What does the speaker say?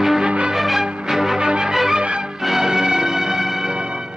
(no speech)